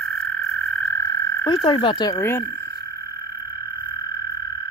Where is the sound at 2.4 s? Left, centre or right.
Right.